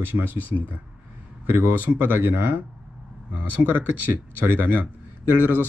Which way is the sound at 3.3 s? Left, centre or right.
Right.